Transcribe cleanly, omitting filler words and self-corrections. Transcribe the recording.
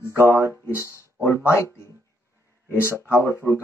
God is almighty. He is a powerful.